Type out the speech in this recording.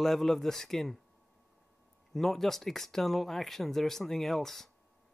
Level of the skin. Not just external actions, there is something else.